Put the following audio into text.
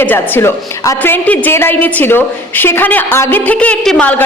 যাচ্ছিল। আর ট্রেনটি যে লাইনে ছিল সেখানে আগে থেকে একটি মালগাড়ি।